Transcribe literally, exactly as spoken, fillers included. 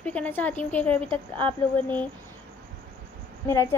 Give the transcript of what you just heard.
भी करना चाहती हूँ कि अगर अभी तक आप लोगों ने मेरा।